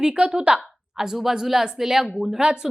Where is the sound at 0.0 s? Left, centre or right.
Centre.